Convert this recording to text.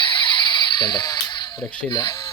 കണ്ടോ, രക്ഷയില്ല.